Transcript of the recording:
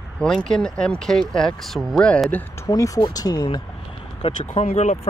Lincoln MKX Red 2014. Got your chrome grill up front.